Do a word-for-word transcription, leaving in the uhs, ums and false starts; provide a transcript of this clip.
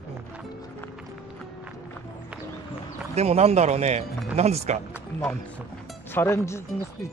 でもなんだろうね、何ですか。なんですよ。チャレンジングスピ。